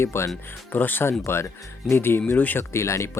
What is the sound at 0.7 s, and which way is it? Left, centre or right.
Speech, left.